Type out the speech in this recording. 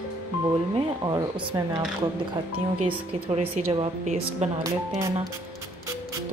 बोल में, और उसमें मैं आपको अब दिखाती हूँ कि इसकी थोड़ी सी जब आप पेस्ट बना लेते हैं ना।